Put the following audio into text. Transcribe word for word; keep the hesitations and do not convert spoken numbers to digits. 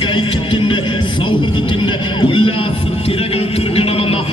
ഐക്യത്തിന്റെ, സൗഹൃദത്തിന്റെ ഉല്ലാസ തിരകൾ തീർക്കണമെന്ന.